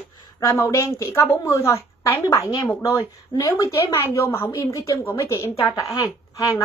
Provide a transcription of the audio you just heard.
Rồi màu đen chỉ có 40 thôi, 87 ngàn một đôi. Nếu mấy chế mang vô mà không im cái chân của mấy chị em cho trả hàng. Hàng.